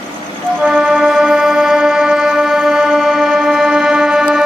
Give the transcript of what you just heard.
(no speech)